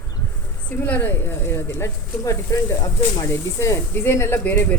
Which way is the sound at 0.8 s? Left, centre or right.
Left.